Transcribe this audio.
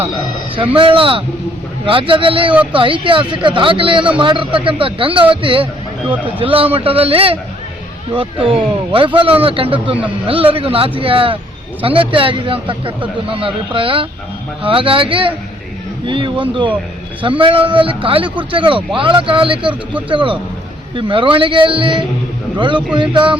ಸಮ್ಮೇಳನ ರಾಜ್ಯದಲ್ಲಿ ಇವತ್ತು ಐತಿಹಾಸಿಕ ದಾಖಲೆಯನ್ನು ಮಾಡಿರ್ತಕ್ಕಂಥ ಗಂಗಾವತಿ ಇವತ್ತು ಜಿಲ್ಲಾ ಮಟ್ಟದಲ್ಲಿ ಇವತ್ತು ವೈಫಲ್ಯವನ್ನು ಕಂಡದ್ದು ನಮ್ಮೆಲ್ಲರಿಗೂ ನಾಚಿಕೆ ಸಂಗತಿ ಆಗಿದೆ ಅಂತಕ್ಕಂಥದ್ದು ನನ್ನ ಅಭಿಪ್ರಾಯ. ಹಾಗಾಗಿ ಈ ಒಂದು ಸಮ್ಮೇಳನದಲ್ಲಿ ಖಾಲಿ ಕುರ್ಚಿಗಳು, ಭಾಳ ಖಾಲಿ ಕುರ್ಚಿಗಳು. ಈ ಮೆರವಣಿಗೆಯಲ್ಲಿ ಡೊಳ್ಳು ಕುಣಿತ.